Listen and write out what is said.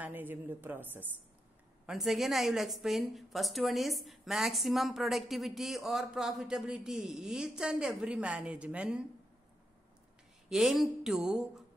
Management process. Once again I will explain. First one is maximum productivity or profitability. Each and every management aim to